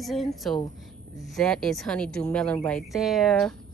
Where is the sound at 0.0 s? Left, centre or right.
Centre.